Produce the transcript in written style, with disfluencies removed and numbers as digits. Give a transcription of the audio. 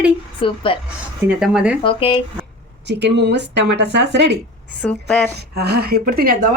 Super. తినేద్దాం అదే. Okay. Chicken momos tomato sauce ready. Super. ఎప్పుడు తినేద్దాం.